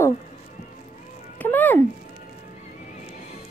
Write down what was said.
Come on.